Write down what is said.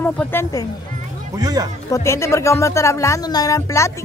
Potente. Potente porque vamos a estar hablando una gran plática.